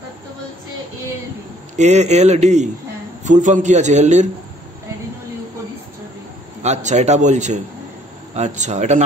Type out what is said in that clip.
তো বলছে ALD। ALD। হ্যাঁ। ফুল ফর্ম কি আছে এএলডির? অ্যাড্রিনোলিউকোডিস্ট্রফি। আচ্ছা, এটা বলছে। আচ্ছা, এটা।